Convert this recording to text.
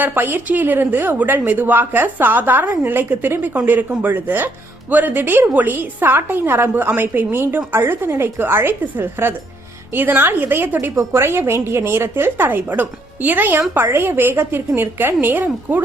பயிற்சியிலிருந்து உடல் மெதுவாக சாதாரண நிலைக்கு திரும்பிக் கொண்டிருக்கும் பொழுது ஒரு திடீர் ஒளி சாட்டை நரம்பு அமைப்பை மீண்டும் அழுத்த நிலைக்கு அழைத்து செல்கிறது. இதனால் இதய துடிப்பு குறைய வேண்டிய நேரத்தில் தடைபடும். இதயம் பழைய வேகத்திற்கு நிற்க நேரம்.